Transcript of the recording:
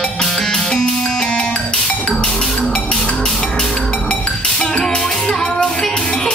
But always narrow.